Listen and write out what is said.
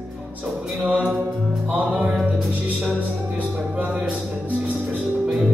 So, Panginoon, honor the decisions that these my brothers and sisters have made.